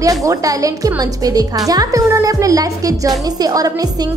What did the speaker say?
गोट talent के मंच पे देखा, जहाँ पे उन्होंने अपने लाइफ के जर्नी से और अपने सिंगिंग।